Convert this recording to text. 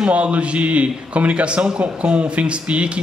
Módulo de comunicação com o ThingSpeak.